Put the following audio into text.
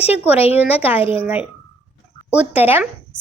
കുറയുന്ന കാര്യങ്ങൾ. ഉത്തരം.